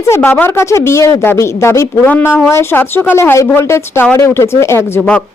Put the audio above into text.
বাবার কাছে বিয়ের দাবি, দাবি পূরণ না হওয়ায় সাত সকালে হাই ভোল্টেজ টাওয়ারে উঠেছে এক যুবক।